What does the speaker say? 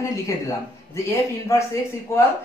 লিখে দিলাম যে F inverse x equal.